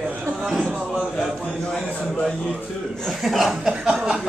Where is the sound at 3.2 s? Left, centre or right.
Centre.